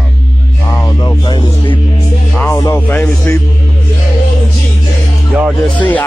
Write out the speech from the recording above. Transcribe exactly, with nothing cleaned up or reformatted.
I don't know famous people. I don't know famous people. Y'all just seen.